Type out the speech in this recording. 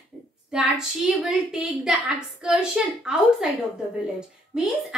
That she will take the excursion outside of the village. Means